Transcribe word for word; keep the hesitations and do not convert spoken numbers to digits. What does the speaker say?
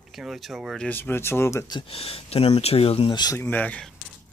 Can't really tell where it is, but it's a little bit th thinner material than the sleeping bag.